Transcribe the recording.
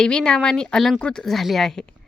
देवी नावाने अलंकृत झाले आहे.